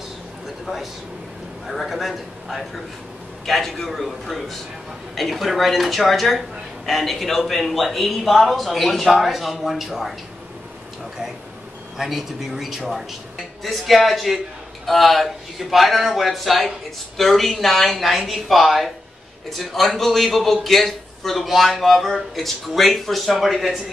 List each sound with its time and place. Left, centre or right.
1.7 s a man's voice: centre
12.0 s a man's voice: centre